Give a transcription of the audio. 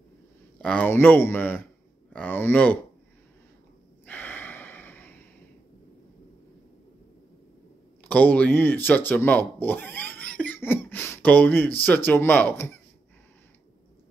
I don't know, man. I don't know. Cole, you need to shut your mouth, boy. Cole, you need to shut your mouth.